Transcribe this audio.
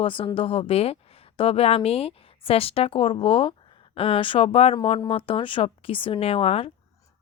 পছন্দ হবে। তবে আমি চেষ্টা করব সবার মন মতন সব কিছু নেওয়ার।